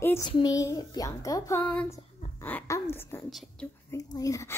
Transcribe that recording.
It's me, Bianca Pons. I'm just gonna change everything later.